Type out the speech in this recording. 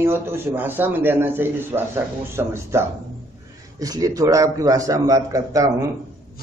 हो तो उस भाषा में देना चाहिए जिस भाषा को वो समझता हो। इसलिए थोड़ा आपकी भाषा में बात करता हूँ।